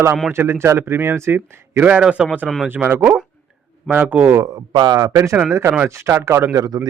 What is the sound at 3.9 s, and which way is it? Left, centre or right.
Speech, right.